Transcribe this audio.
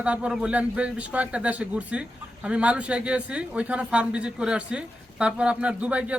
তারপরে বলি, আমি বেশ কয়েকটা দেশে ঘুরছি। আমি মালয়েশিয়া গিয়েছি, ওইখানে ফার্ম ভিজিট করে আসছি। তারপর আপনার দুবাই গিয়ে।